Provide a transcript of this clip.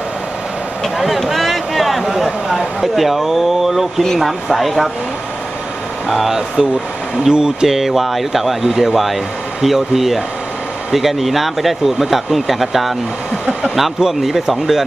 อร่อยมากค่ะ ก๋วยเตี๋ยวลูกชิ้นน้ำใสครับ สูตร UJY รู้จักว่า UJY TOT อ่ะ ที่แกหนีน้ำไปได้สูตรมาจากทุ่งแก่งกระจาน น้ำท่วมหนีไป2 เดือน